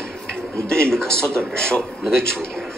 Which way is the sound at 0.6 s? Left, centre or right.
Centre.